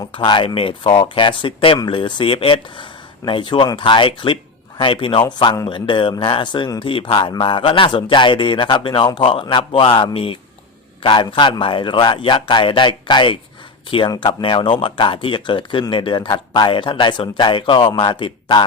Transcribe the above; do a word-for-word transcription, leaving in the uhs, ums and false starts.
Climate Forecast System หรือ ซี เอฟ เอส ในช่วงท้ายคลิปให้พี่น้องฟังเหมือนเดิมนะฮะซึ่งที่ผ่านมาก็น่าสนใจดีนะครับพี่น้องเพราะนับว่ามี การคาดหมายระยะไกลได้ใกล้เคียงกับแนวโน้มอากาศที่จะเกิดขึ้นในเดือนถัดไป ท่านใดสนใจก็มาติดตาม